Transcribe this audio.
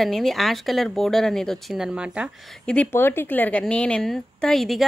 అనేది ash colour border అనేది వచ్చిందనమాట. ఇది పర్టికులర్గా నేను ఎంత ఇదిగా.